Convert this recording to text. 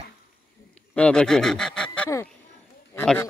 Ha, bakayım.